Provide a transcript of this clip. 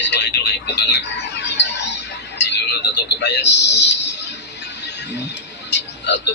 Mga idol, kay bukal na. Sinunod ato kapayas. Ato.